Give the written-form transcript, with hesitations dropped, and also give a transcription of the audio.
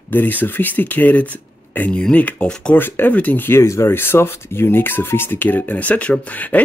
that is sophisticated and unique. Of course, everything here is very soft, unique, sophisticated, and etc.